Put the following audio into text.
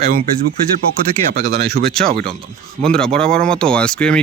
এবং ফেসবুক পেজের পক্ষ থেকে আপনাকে জানাই শুভেচ্ছা অভিনন্দন। বন্ধুরা, বরাবর মতো আজকে আমি